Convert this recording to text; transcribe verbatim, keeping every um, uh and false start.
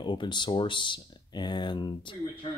Open source and